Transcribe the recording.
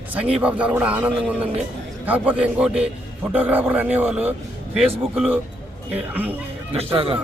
సంఘీభావం కూడా ఆనందంగా ఉందండి. కాకపోతే ఇంకోటి, ఫోటోగ్రాఫర్లు అనేవాళ్ళు ఫేస్బుక్లు,